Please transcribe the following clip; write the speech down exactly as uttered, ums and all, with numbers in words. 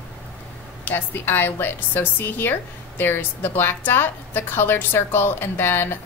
That's the eyelid. So see here, there's the black dot, the colored circle, and then